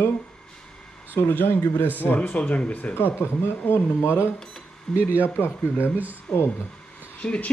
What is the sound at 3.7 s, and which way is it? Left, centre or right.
Speech, left.